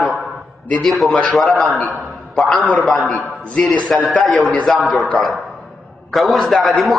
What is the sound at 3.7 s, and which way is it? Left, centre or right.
Speech, left.